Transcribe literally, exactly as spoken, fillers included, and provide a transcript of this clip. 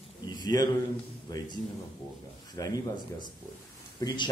И веруем во единого Бога. Храни вас Господь.